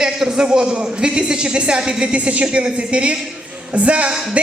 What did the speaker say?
Директор заводу 2010-2011 рік за.